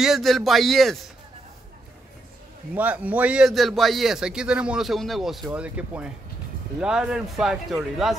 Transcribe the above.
Muelles del Vallés. Muelles del Vallés. Aquí tenemos, no sé, un negocio. ¿De qué pone? Ladder Factory.